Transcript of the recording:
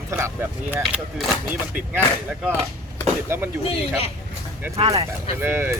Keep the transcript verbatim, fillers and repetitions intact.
ถนัดแบบนี้ฮะก็คือแบบนี้มันติดง่ายแล้วก็ติดแล้วมันอยู่ดีครับก็คือแปะไปเลย